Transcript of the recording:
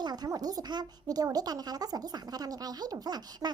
เราทั้งหมด 25 วิดีโอด้วยกันนะคะ แล้วก็ส่วนที่3นะคะทำอย่างไรให้หนุ่มฝรั่งมา